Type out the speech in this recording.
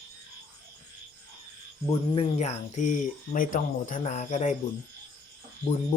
บุญหนึ่งอย่างที่ไม่ต้องโมทนาก็ได้บุญ บุญ